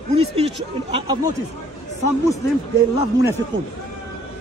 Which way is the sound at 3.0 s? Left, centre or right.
Centre.